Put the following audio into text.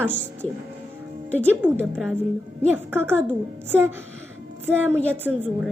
Тоді буде правильно. Ні, в какаду. Це моя цензура.